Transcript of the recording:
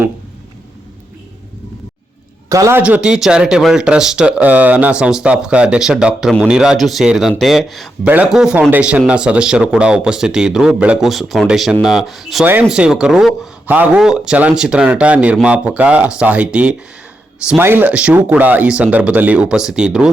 ಕಲಾಜ್ಯೋತಿ charitable trust ನ ಸಂಸ್ಥಾಪಕ ಅಧ್ಯಕ್ಷ ಡಾಕ್ಟರ್ ಮುನಿರಾಜು ಸೇರಿದಂತೆ ಬೆಳಕು ಫೌಂಡೇಶನ್ನ ಸದಸ್ಯರು ಕೂಡ ಉಪಸ್ಥಿತಿ ಇದ್ದರು. ಬೆಳಕು ಫೌಂಡೇಶನ್ನ ಸ್ವಯಂ ಸೇವಕರು ಹಾಗೂ ಚಲನಚಿತ್ರ ನಟ, ನಿರ್ಮಾಪಕ, ಸಾಹಿತಿ ಸ್ಮೈಲ್ ಶಿವ್ ಕೂಡ ಈ ಸಂದರ್ಭದಲ್ಲಿ ಉಪಸ್ಥಿತಿ ಇದ್ದರು.